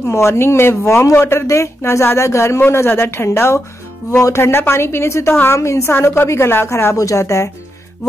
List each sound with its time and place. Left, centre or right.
0.0 s a woman's voice: left
2.6 s a woman's voice: left
7.0 s speech: left